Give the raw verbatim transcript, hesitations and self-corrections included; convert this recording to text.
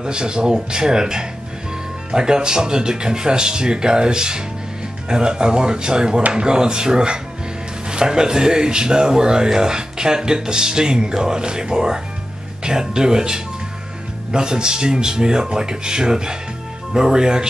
This is old Ted. I got something to confess to you guys, and I, I want to tell you what I'm going through. I'm at the age now where I uh, can't get the steam going anymore. Can't do it. Nothing steams me up like it should. No reaction.